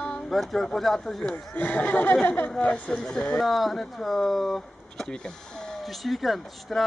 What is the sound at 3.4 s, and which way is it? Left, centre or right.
Speech, centre.